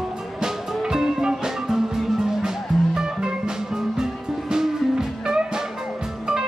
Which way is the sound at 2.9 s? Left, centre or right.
Right.